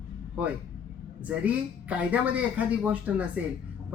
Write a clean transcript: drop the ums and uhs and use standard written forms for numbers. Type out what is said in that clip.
होय, जरी कायद्यामध्ये एखादी गोष्ट नसेल.